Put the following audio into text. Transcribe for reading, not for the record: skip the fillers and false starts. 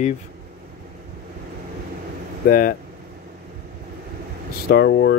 That Star Wars.